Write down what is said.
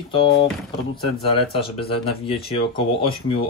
To producent zaleca, żeby nawijać je około 8